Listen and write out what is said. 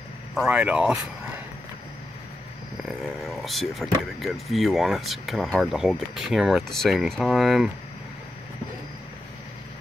Right off. And we'll see if I can get a good view on it. It's kind of hard to hold the camera at the same time.